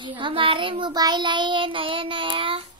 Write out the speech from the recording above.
हमारे मोबाइल आई है नया नया।